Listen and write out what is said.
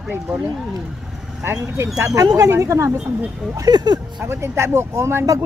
Flavor ni. Ang tinta buko. Amo gali ni kanami sang buko. Ako tinta buko man. Bago.